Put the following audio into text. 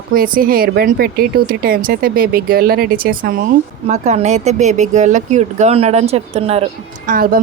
వేసి hair band పెట్టి 2-3 times అయితే baby girl ready చేసాము. మా కన్నయ్య అయితే బేబీ గర్ల్ క్యూట్గా ఉన్నాడని చెప్తున్నారు. ఆల్బమ్.